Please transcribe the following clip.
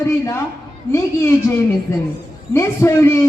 Ne giyeceğimizin, ne söyleyeceğimizin.